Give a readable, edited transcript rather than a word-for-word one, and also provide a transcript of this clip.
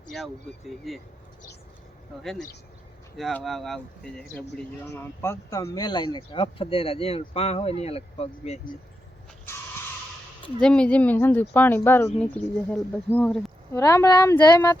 આવું બધું છે. તો હે ને, જાવ આવ આવું થઈ જાય રબડી જેવું. આમ પગ તો આમ મેલાય ને હફ દેરા, જ્યાં પા હોય ને અલગ પગ બેસી. જમી જમીન હંધું પાણી બહાર જ નીકળી જાય હેલ બસ મોરે. રામ રામ, જય માતા.